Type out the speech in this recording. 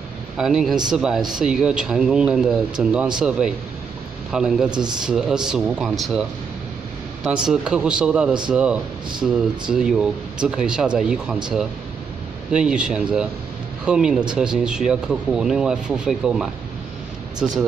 iLink 400是一个全功能的诊断设备，它能够支持25款车，但是客户收到的时候是只可以下载一款车，任意选择，后面的车型需要客户另外付费购买。支持。